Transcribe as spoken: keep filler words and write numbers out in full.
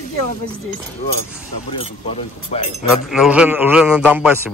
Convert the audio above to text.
Дело бы здесь. На, на, уже, уже на Донбассе.